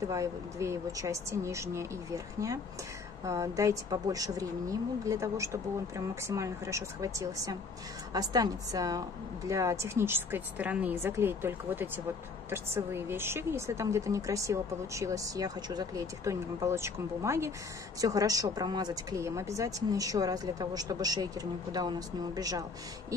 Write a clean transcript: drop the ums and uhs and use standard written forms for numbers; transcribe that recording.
Две его части, нижняя и верхняя. Дайте побольше времени ему для того, чтобы он прям максимально хорошо схватился. Останется для технической стороны заклеить только вот эти вот торцевые вещи, если там где-то некрасиво получилось. Я хочу заклеить их тоненьким полосочком бумаги. Все хорошо промазать клеем обязательно еще раз, для того, чтобы шейкер никуда у нас не убежал. И